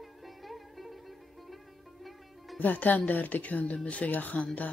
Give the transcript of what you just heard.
Vətən dərdi könlümüzü yaxanda.